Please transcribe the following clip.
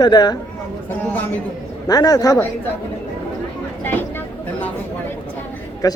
द्या. नाही नाही, थांबा. कशा?